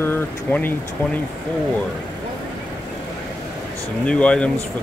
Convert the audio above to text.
2024. Some new items for